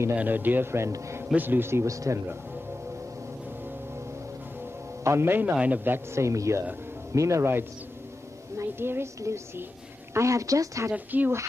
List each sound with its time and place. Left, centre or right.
0.1 s a man's voice: right
1.3 s speech: right
5.0 s speech: right
5.5 s a man's voice: centre
6.1 s speech: right
10.1 s speech: right
11.1 s a man's voice: right